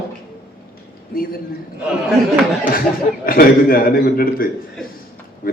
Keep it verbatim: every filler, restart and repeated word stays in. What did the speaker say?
നീ തന്നെ. അതായത് ഞാൻ ഇവന്റെ അടുത്ത്.